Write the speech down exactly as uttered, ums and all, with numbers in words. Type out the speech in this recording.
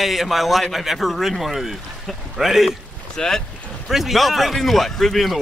In my life I've ever ridden one of these. Ready? Set. Frisbee. No, Frisbee in the way. Frisbee in the way.